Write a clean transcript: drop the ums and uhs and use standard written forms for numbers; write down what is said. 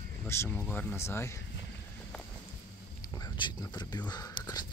Vržemo gor nazaj. Je očitno prebil kar.